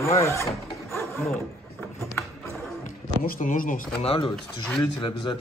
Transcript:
Ну, потому что нужно устанавливать утяжелитель обязательно.